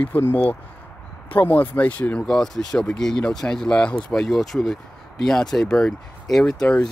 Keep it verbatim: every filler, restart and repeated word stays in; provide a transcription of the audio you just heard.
Putting more promo information in regards to the show. But again, you know, Change Your Life, hosted by yours truly, Deonte Burton, every Thursday.